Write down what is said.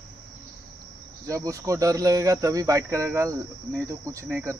जब उसको डर लगेगा तभी बाइट करेगा, नहीं तो कुछ नहीं करता।